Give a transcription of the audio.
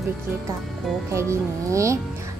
Sedikit kaku kayak gini.